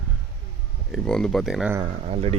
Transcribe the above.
இப்போ வந்து பார்த்திங்கன்னா ஆல்ரெடி.